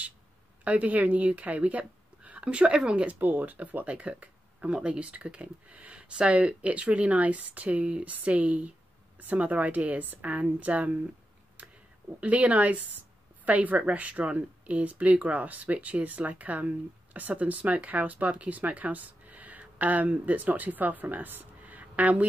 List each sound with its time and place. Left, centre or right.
0.7 s speech: right
3.1 s speech: right
12.2 s speech: right